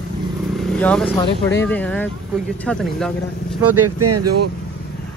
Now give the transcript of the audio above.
यहाँ पे सारे पड़े हुए हैं, कोई अच्छा तो नहीं लग रहा। चलो देखते हैं जो।